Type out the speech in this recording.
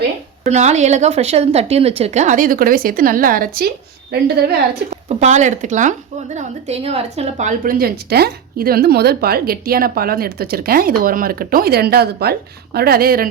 ஒரு 4 ஏலக்காய் ஃப்ரெஷ்ஷாக வந்து தட்டி வந்து வச்சுருக்கேன். அதே இது கூடவே சேர்த்து நல்லா அரைச்சி 2 தடவை அரைச்சி இப்போ பால் எடுத்துக்கலாம். இப்போ வந்து நான் வந்து தேங்காய் அரைச்சி நல்லா பால் புழிஞ்சு வச்சுட்டேன். இது வந்து முதல் பால், கெட்டியான பாலாக வந்து எடுத்து வச்சுருக்கேன். இது ஓரமாக இருக்கட்டும். இது ரெண்டாவது பால். மறுபடியும் அதே 2